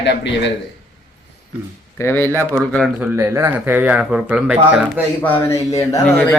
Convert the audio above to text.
அப்படியே வருது. தேவையில்லா பொருட்கள்னு சொல்ல இல்லை, நாங்கள் தேவையான பொருட்களும் வைக்கலாம். பாவனை இல்லை என்றால். நீங்கள்.